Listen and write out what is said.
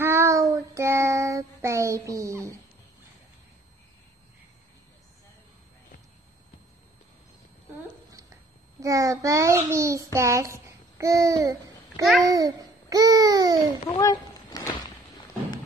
Hold the baby. The baby says, "Goo, goo, goo." What?